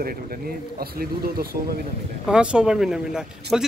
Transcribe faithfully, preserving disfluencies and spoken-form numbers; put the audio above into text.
Rate मिला नहीं, असली दूध हो तो सौ में भी ना मिले। हाँ, सौ में भी नहीं मिला है। बल्कि।